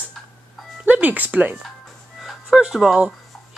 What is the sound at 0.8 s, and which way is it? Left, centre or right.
Music, right.